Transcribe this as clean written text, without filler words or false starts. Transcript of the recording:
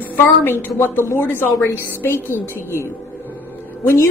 Confirming to what the Lord is already speaking to you. When you